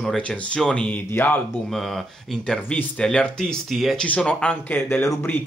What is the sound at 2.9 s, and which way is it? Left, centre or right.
Speech, centre.